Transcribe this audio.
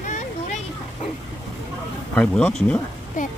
노래 발 보여, 진우야? 네.